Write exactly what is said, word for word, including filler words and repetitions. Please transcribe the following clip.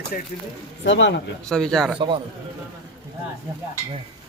Sabana. Saya bicara. Sabana.